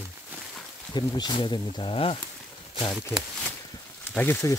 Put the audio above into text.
뱀 조심해야 됩니다. 자, 이렇게 낙엽 속에.